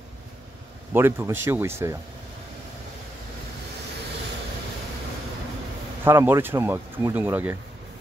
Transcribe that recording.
머리 부분 씌우고 있어요. 사람 머리처럼 막 둥글둥글하게.